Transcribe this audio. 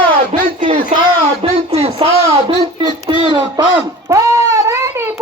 సాధించి సాధించి సాధించి తీరుతాం. పోరాడి.